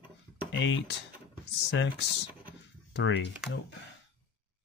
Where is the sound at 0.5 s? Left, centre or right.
Left.